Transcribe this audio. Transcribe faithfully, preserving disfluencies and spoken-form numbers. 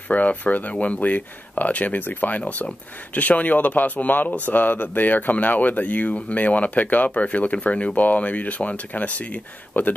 For, uh, for the Wembley uh, Champions League final. So just showing you all the possible models uh, that they are coming out with that you may want to pick up, or if you're looking for a new ball, maybe you just wanted to kind of see what the